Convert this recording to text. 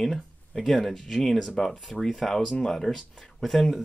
Again, a gene is about 3,000 letters. Within